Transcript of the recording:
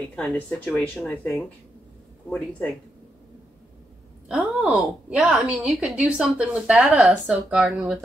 Kind of situation, I think. What do you think? Oh, yeah. I mean, you could do something with that Silkgarden with